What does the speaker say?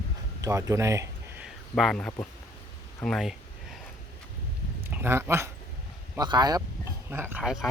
จอดอยู่ใน บ้านครับผม ข้างใน นะฮะ มาขายครับนะฮะขายขาย